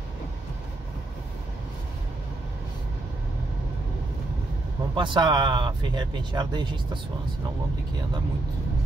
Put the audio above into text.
Vamos passar a Ferreira Penteado, daí a gente estaciona, senão vamos ter que andar muito.